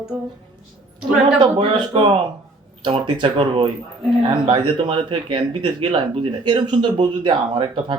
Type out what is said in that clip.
তো তোমার তো বয়স কম, তোমার তো ইচ্ছা করবোই। এখন ভাই যে তোমার থেকে কেন বিদেশ গেলাম আমি বুঝি না। এরকম সুন্দর বউ যদি আমার একটা থাকতো।